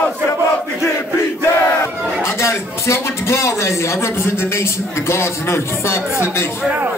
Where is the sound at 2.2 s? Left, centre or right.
Left.